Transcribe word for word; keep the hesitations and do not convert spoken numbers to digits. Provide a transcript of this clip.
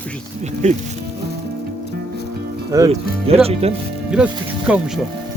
Evet. Evet, gerçekten Biraz küçük kalmışlar.